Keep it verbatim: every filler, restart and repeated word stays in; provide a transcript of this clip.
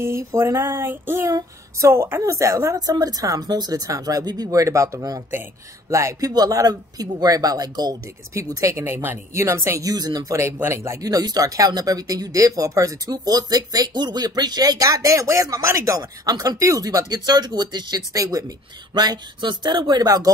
forty-nine. Ew. So I noticed that a lot of some of the times, most of the times, right, we be worried about the wrong thing. Like people, a lot of people worry about like gold diggers, people taking their money. You know what I'm saying? Using them for their money. Like, you know, you start counting up everything you did for a person. Two, four, six, eight. Ooh, do we appreciate? Goddamn, where's my money going? I'm confused. We about to get surgical with this shit. Stay with me, right? So instead of worried about gold